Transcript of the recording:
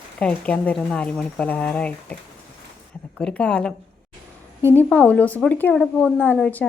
കഴിക്കാൻ തരും 4 മണി പലഹാരമായിട്ട്. അതൊക്കെ ഒരു കാലം. ഇനി പൗലോസ് പൊടിക്ക് എവിടെ പോകുമെന്ന് ആലോചിച്ചാൽ.